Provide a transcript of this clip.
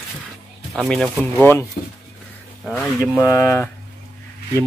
Aminofungol. Đó, enzym.